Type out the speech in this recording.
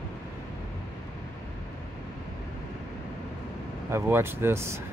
I've watched this